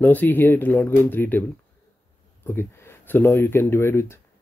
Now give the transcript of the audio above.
Now see here, it will not go in 3 table. Okay, so now you can divide with